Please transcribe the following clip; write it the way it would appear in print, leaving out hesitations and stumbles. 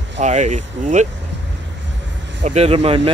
I lit a bit of my